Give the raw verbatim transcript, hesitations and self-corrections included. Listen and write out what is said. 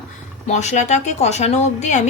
মশলাটাকে কষানো অবধি আমি।